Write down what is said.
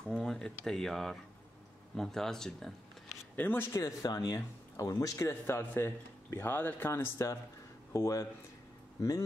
التيار ممتاز جدا. المشكلة الثانية أو المشكلة الثالثة بهذا ال canister هو من.